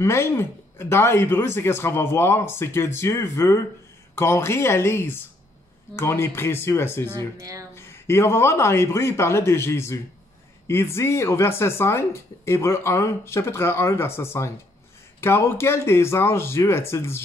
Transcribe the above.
Même dans Hébreux, c'est qu'est-ce qu'on va voir, c'est que Dieu veut qu'on réalise qu'on est précieux à ses yeux. Amen. Et on va voir dans Hébreux, il parlait de Jésus. Il dit au verset 5, Hébreux 1, chapitre 1, verset 5. Car auquel des anges Dieu a-t-il